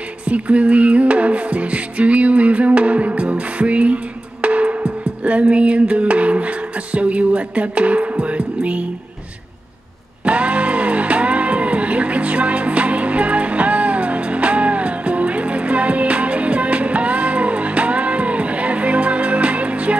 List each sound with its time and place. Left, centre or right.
0.3 s music: right
10.2 s music: right